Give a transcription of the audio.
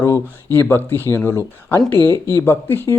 ఈ భక్తిహీనులు. అంటే ఈ భక్తిహీనులు.